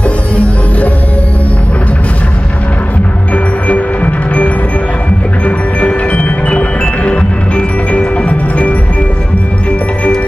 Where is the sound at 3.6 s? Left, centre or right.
Left.